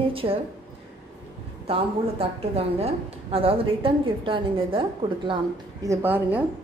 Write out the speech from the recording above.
Miniature தாம்பூல தட்டு தாங்க. அதாவது ரிட்டன் கிஃப்டாக நீங்கள் இதை கொடுக்கலாம். இது பாருங்கள்.